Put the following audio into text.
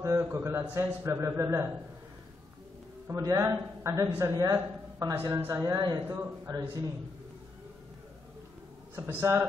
The Google AdSense, bla bla bla bla. Kemudian Anda bisa lihat penghasilan saya yaitu ada di sini sebesar.